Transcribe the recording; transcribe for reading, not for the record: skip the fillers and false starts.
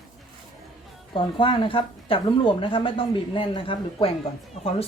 ก่อนขว้างนะครับ จับหลวมๆนะครับ ไม่ต้องบีบแน่นนะครับ หรือแกว่งก่อนเอาความรู้